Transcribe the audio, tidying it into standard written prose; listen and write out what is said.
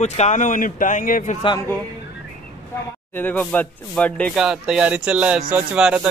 कुछ काम है वो निपटाएंगे फिर शाम को। ये देखो बर्थडे का तैयारी चल रहा है, स्वच्छ भारत।